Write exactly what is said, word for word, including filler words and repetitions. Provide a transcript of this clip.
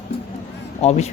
Office.